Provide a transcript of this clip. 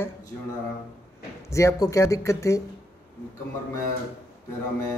जीवनाराम। जी, आपको क्या दिक्कत थी? कमर में, पैरों में।